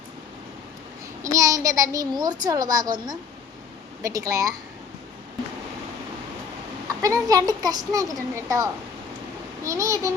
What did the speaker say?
ഇനി അതിന്റെ തന്നെ ഈ മൂർച്ചയുള്ള ഭാഗം ഒന്ന് വെട്ടിക്കളയാ. അപ്പം ഇത് രണ്ട് കഷ്ണാക്കിയിട്ടുണ്ട് കേട്ടോ. ഇനി ഇതിന്.